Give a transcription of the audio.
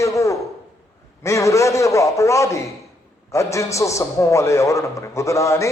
మీ విరోధి అపవాది గర్జించు సింహం వలె ఎవరిని మృంగుదునా అని.